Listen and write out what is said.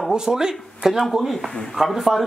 Rusuli kenyan ko ngi xamti fare.